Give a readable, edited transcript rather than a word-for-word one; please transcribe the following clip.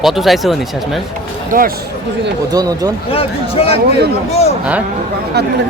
কত চাইছে উনি শেষমেশ? 10। ওজন ওজন? হ্যাঁ।